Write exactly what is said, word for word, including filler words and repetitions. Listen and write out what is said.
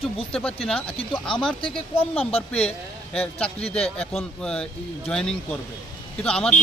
বুঝতে পারছি না, কিন্তু আমার থেকে কম নাম্বার পেয়ে চাকরিতে এখন জয়েনিং করবে, কিন্তু আমার।